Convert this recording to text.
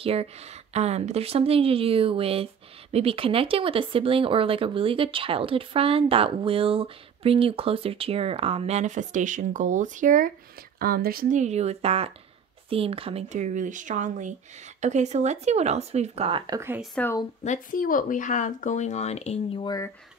Here. But there's something to do with maybe connecting with a sibling or like a really good childhood friend that will bring you closer to your manifestation goals here. There's something to do with that theme coming through really strongly. Okay, so let's see what else we've got. Okay, so let's see what we have going on in your